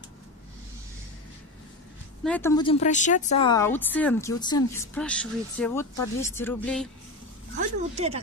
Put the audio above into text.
На этом будем прощаться. А, уценки спрашиваете. Вот по 200 рублей. Вот это.